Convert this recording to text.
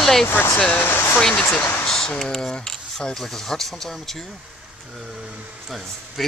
Levert voor in de tunnel. Dat is feitelijk het hart van het armatuur. Nou ja,